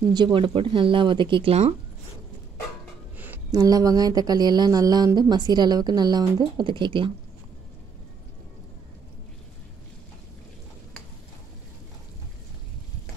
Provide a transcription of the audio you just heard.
இஞ்சி பூண்டு போட்டு நல்லா வதக்கிக்கலாம். நல்லா வெங்காயம் தக்காளி எல்லாம் நல்லா வந்து மசிகிற அளவுக்கு நல்லா வந்து வதக்கிக்கலாம்.